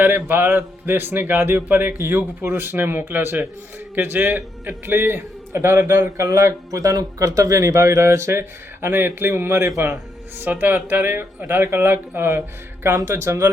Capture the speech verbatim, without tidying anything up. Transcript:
અત્યારે ભારત દેશની ગાદી ઉપર એક યુગ પુરુષને મોકલ્યો છે કે જે એટલી અઢાર અઢાર કલાક પોતાનું કર્તવ્ય નિભાવી રહ્યો છે અને એટલી ઉંમરે પણ છતાં અત્યારે અઢાર કલાક કામ તો જનરલ.